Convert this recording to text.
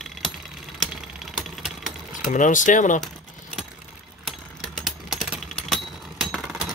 It's coming down to stamina.